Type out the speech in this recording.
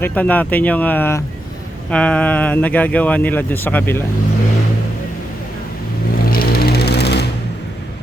Kita natin yung nagagawa nila dun sa kabila.